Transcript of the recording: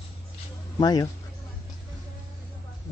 Mayo.